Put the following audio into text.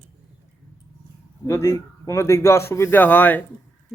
যদি কোনো দিক দিয়ে অসুবিধা হয়।